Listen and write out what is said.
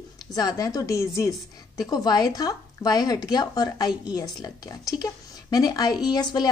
ज्यादा है तो डेजीज। देखो वाई था, वाई हट गया और IES लग गया, ठीक है। मैंने IES वाले।